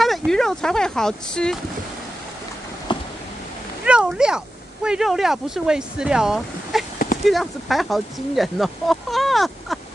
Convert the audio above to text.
它的鱼肉才会好吃。肉料喂肉料，不是喂饲料哦。哎，这样子拍好惊人哦！